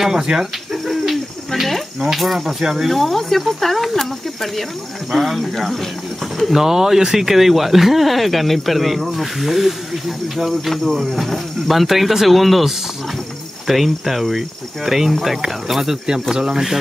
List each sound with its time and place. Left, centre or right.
0.0 s speech: centre
0.8 s bird: centre
2.1 s speech: centre
2.4 s speech: centre
2.9 s speech: centre
5.1 s speech: centre
13.7 s speech: centre